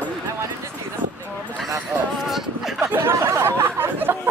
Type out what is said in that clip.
I wanted to do the whole thing.